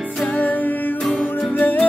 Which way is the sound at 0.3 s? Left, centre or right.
Left.